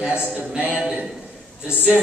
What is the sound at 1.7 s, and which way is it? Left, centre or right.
Speech, right.